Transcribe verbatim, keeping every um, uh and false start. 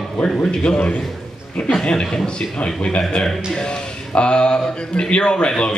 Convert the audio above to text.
Where, where'd you go, Logan? Put up your hand. I can't see. Oh, you're way back there. Uh, you're all right, Logan.